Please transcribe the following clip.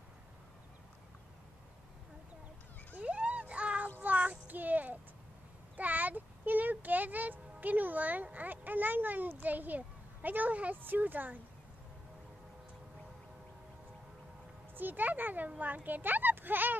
That is a rocket. Dad, can you get it? Can you run? And I'm going to stay here. I don't have shoes on. See, that's not a rocket. That's a plane.